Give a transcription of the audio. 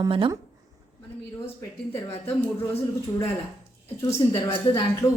మనం ఈరోజు పెట్టిన తర్వాత 3 రోజులకు చూడాలా. చూసిన తర్వాత దాంట్లో.